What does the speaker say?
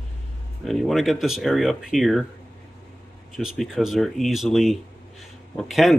And you want to get this area up here just because they're easily, or can